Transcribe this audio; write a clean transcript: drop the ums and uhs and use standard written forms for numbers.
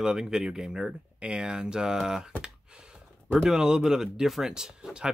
Loving Video Game Nerd, and we're doing a little bit of a different type.